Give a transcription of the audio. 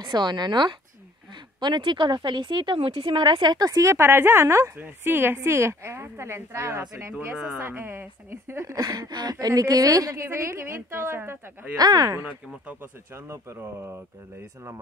Zona, ¿no? Bueno, chicos, los felicito, muchísimas gracias. Esto sigue para allá, ¿no? Sí. Sigue, sigue. Es hasta la entrada, apenas empieza San Isidro. El Niquivil. Niquivil, todo esto hasta acá. Hay aceituna que hemos estado cosechando, pero que le dicen la